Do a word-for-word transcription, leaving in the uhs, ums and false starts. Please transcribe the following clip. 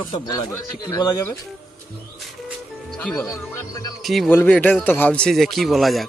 একটা বলা যায়, কি বলা যাবে, কি বলা যাবে? কি বলবি, এটা তো ভাবছি যে কি বলা যাক।